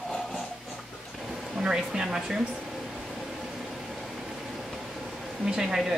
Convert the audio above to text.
Want to race me on mushrooms? Let me show you how I do it.